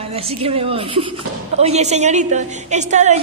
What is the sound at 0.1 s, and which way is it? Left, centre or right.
A woman's voice, centre.